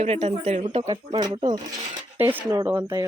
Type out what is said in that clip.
Favourite ಅಂತ ಹೇಳ್ಬಿಟ್ಟು cut ಮಾಡಿಬಿಟ್ಟು ಟೇಸ್ಟ್ ನೋಡು ಅಂತ.